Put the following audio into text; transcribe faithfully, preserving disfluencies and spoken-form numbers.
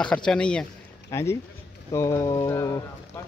खर्चा नहीं है। हाँ जी, तो।